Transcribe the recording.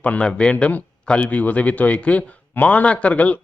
பண்ண வேண்டும். கல்வி உதவித்தொகைக்கு மாணாக்கர்கள்.